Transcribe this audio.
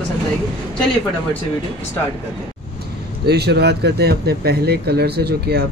पसंद आएगी। चलिए फटाफट से वीडियो स्टार्ट करते हैं। तो ये शुरुआत करते हैं अपने पहले कलर से, जो कि आप।